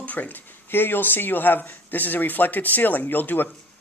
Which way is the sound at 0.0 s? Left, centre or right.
Left.